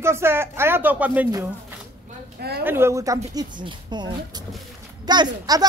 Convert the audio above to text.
Because I had menu. Anyway, we can be eating. Guys, Ada.